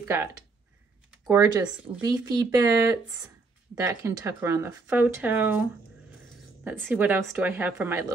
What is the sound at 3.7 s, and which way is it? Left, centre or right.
Speech, centre.